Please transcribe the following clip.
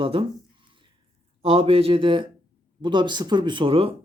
ABC'de bu da bir sıfır bir soru.